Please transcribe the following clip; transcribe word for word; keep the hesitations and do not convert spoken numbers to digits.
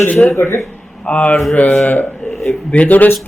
সেগুন কাঠের। আর আহ, ভেতরে।